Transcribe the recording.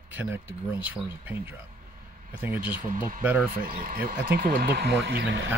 connect the grill as far as a paint job. I think it just would look better if I think it would look more even.